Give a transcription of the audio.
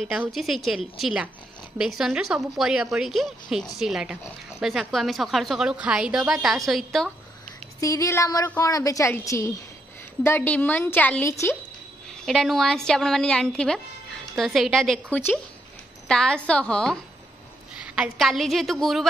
ଏଇଟା ହେଉଛି ସେଇ ଚିଲା, ବେସନରେ ସବୁ ପରିବା ପଡ଼ିକି ହେଇଛି ଚିଲାଟା। ବାସ୍, ଆକୁ ଆମେ ସକାଳୁ ସକାଳୁ ଖାଇଦେବା। ତା ସହିତ ସିରିଏଲ୍ ଆମର କ'ଣ ଏବେ ଚାଲିଛି? ଦ ଡିମନ୍ ଚାଲିଛି। ଏଇଟା ନୂଆ ଆସିଛି, ଆପଣମାନେ ଜାଣିଥିବେ, ତ ସେଇଟା ଦେଖୁଛି। ତା ସହ କାଲି ଯେହେତୁ ଗୁରୁବାର।